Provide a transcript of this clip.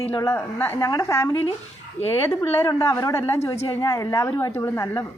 ഞങ്ങളുടെ ഫാമിലിയിൽ ഏത് പിള്ളേരുണ്ടോ അവരോടെല്ലാം ചോദിച്ചു കഴിഞ്ഞാൽ എല്ലാവരുമായിട്ട് ഇവൾ നല്ല.